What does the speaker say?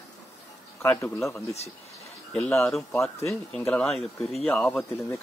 காட்டுக்குள்ளே வந்துச்சு. எல்லாரும் பார்த்து எங்களெல்லாம் இது பெரிய ஆபத்திலிருந்து.